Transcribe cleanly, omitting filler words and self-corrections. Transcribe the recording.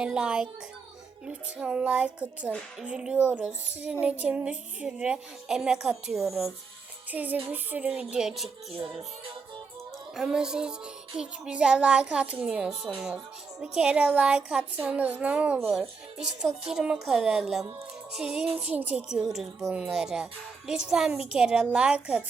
Like. Lütfen like atın. Üzülüyoruz. Sizin için bir sürü emek atıyoruz. Size bir sürü video çekiyoruz. Ama siz hiç bize like atmıyorsunuz. Bir kere like atsanız ne olur? Biz fakir mi kalalım? Sizin için çekiyoruz bunları. Lütfen bir kere like atın.